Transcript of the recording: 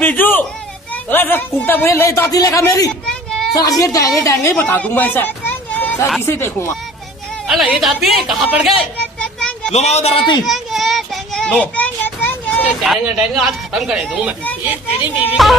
बीजू अरे कूटा मुझे नहीं दाती लेगा मेरी। सर आज ये डांगे डांगे बता दूंगा ऐसा सर इसे देखूंगा। अरे ये दाती कहाँ पड़ गए? लो बाबा दराती लो। इसके डांगे डांगे आज खत्म करे दूं मैं। ये तेरी बीवी।